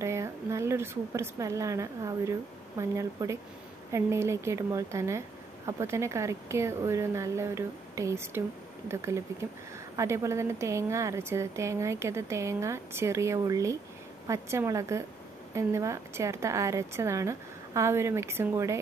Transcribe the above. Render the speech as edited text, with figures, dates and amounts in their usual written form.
പറയുക, നല്ലൊരു സൂപ്പർ സ്മെല്ലാണ് ആ ഒരു മഞ്ഞൾപ്പൊടി എണ്ണയിലേക്ക് ഇടുമ്പോൾ തന്നെ. അപ്പോൾ തന്നെ കറിക്ക് ഒരു നല്ലൊരു ടേസ്റ്റും ഇതൊക്കെ ലഭിക്കും. അതേപോലെ തന്നെ തേങ്ങ അരച്ചത്, തേങ്ങയ്ക്കകത്ത് തേങ്ങ, ചെറിയ ഉള്ളി, പച്ചമുളക് എന്നിവ ചേർത്ത് അരച്ചതാണ്. ആ ഒരു മിക്സും കൂടെ.